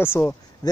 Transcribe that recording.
So.